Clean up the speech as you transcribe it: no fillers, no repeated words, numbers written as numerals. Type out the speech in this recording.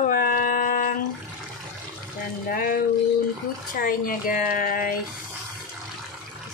Bawang dan daun kucainya guys.